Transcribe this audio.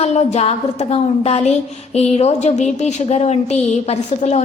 జాగ్రత్తగా ఉండాలి. ఈరోజు బీపీ, షుగర్ వంటి పరిస్థితుల్లో.